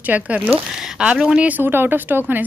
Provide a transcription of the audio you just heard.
Check कर लो। आप लोगों ने ये suit out of stock होने।